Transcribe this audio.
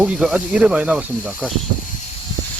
고기가 아직 이래 많이 남았습니다. 가시.